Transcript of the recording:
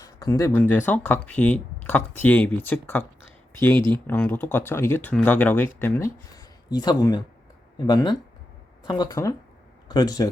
근데 문제에서 각 DAB, 즉 각 BAD랑도 똑같죠. 이게 둔각이라고 했기 때문에 2사분면에 맞는 삼각형을 그려주셔야.